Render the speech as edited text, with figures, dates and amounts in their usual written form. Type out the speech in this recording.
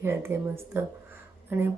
खेळते मस्त. आणि.